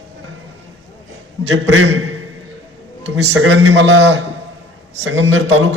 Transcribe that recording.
जे प्रेम तुम्ही सगळ्यांनी मला संगमनेर तालुका.